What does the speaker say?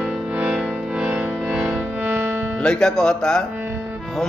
लड़का कहता हम।